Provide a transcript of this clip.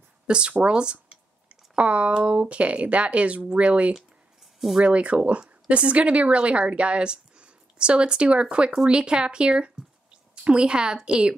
The swirls. Okay, that is really, really cool. This is going to be really hard, guys. So let's do our quick recap here. We have a